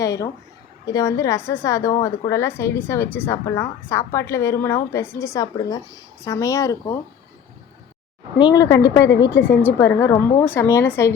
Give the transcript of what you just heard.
ஆயிரும். இதை வந்து ரச சாதம் அது கூடலாம் சைடிஷாக வச்சு சாப்பிட்லாம். சாப்பாட்டில் வெறுமனாவும் பிசைஞ்சு சாப்பிடுங்க, செமையாக இருக்கும். நீங்களும் கண்டிப்பாக இதை வீட்டில் செஞ்சு பாருங்கள். ரொம்பவும் செமையான சைட்.